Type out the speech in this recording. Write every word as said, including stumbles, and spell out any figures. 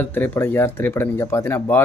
திரைப்படம் யார் திரைப்படம் நீங்கள் பார்த்தீங்கன்னா.